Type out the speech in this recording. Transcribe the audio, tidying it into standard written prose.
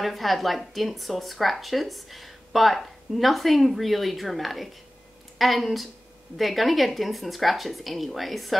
Have had like dints or scratches, but nothing really dramatic. And they're gonna get dints and scratches anyway, so.